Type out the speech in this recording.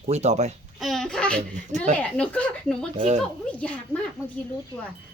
คุยต่อไป เออค่ะ นั่นแหละหนูบางทีก็อุ้ยอยากมากบางทีรู้ตัว